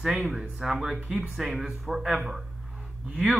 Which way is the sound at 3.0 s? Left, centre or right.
Right.